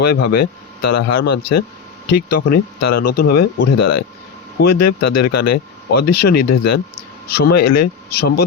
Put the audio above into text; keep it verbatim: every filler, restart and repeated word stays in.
সবাই ভাবে তারা হার মানছে, ঠিক তখনই তারা নতুনভাবে উঠে দাঁড়ায়। কুবেরদেব তাদের কানে অদৃশ্য নির্দেশ দেন, সময় এলে সম্পদ।